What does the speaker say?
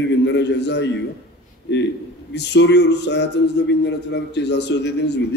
Bin lira ceza yiyor. Biz soruyoruz, hayatınızda 1000 lira trafik cezası ödediniz mi diye.